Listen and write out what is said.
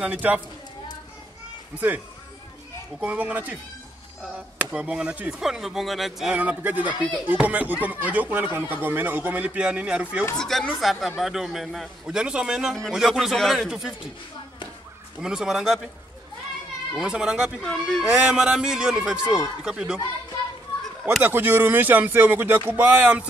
Na ni chafu. Msee, uko umebonga na chief? Uko umebonga na chief? Sikuwa nimebonga na chief. Eh, na unapigaje za picha? Unajua huko nani kuna nuka omena, uko umelipia nini harufu ya huko? Sijanusa hata bado omena. Hujanusa omena? Unajua kunusa omena ni 250. Umenusa mara ngapi? Umenusa mara ngapi? Eh, mara mbili hiyo ni 5 so. Ikapi do. Wacha kujihurumisha msee, umekuja kubaya msee.